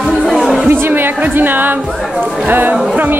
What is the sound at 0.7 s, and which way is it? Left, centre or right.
A woman's voice, right.